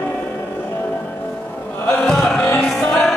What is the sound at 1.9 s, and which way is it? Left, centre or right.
Chant, centre.